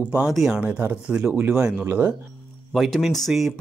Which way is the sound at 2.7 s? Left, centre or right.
Centre.